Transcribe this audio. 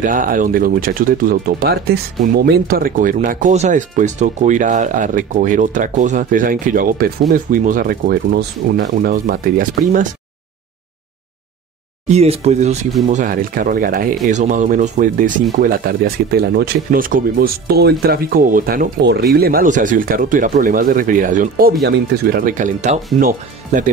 A donde los muchachos de tus autopartes, un momento a recoger una cosa, después tocó ir a recoger otra cosa. Ustedes saben que yo hago perfumes, fuimos a recoger unas materias primas. Y después de eso sí fuimos a dejar el carro al garaje. Eso más o menos fue de 5 de la tarde a 7 de la noche. Nos comimos todo el tráfico bogotano. Horrible mal, o sea, si el carro tuviera problemas de refrigeración, obviamente se hubiera recalentado. No, la